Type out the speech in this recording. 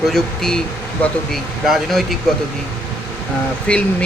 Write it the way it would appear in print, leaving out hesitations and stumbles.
প্রযুক্তিগত দিক, রাজনৈতিকগত দিক, ফিল্ম।